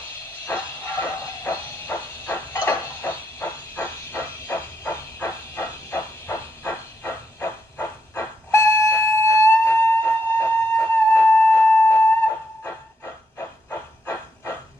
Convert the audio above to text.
(no speech)